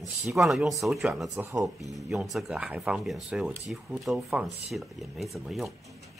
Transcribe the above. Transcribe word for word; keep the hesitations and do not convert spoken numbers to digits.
习惯了用手卷了之后，比用这个还方便，所以我几乎都放弃了，也没怎么用。